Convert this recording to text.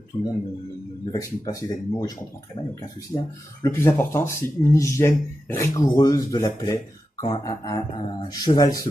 Tout le monde ne vaccine pas ses animaux et je comprends très bien, il n'y a aucun souci, hein. Le plus important, c'est une hygiène rigoureuse de la plaie. Quand un cheval se